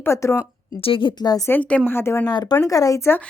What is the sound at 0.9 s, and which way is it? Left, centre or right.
Speech, left.